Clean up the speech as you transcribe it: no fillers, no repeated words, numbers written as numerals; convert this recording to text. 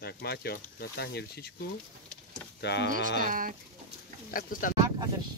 Tak Máťo, natáhni ručičku. Tak. Tak. Tak to tam. Tak a drž.